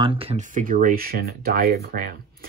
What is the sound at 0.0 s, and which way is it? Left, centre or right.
Speech, centre.